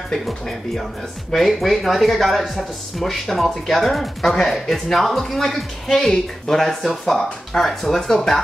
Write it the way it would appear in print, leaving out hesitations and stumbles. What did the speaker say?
Think of a plan B on this. Wait, wait, no, I think I got it. I just have to smush them all together. Okay, it's not looking like a cake, but I'd still fuck. All right, so let's go back.